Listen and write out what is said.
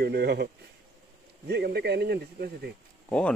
Ngono ya. Iya, yang mereka ini di situ sih. Kon.